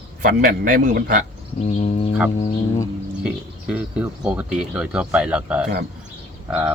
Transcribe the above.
ฝันแม่นในมือวันพระ ครับ คือปกติโดยทั่วไปแล้วก็ ครับ